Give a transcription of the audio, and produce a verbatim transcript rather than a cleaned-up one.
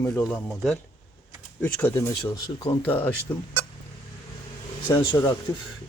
Olan model. üç kademe çalışır. Kontağı açtım. Sensör aktif.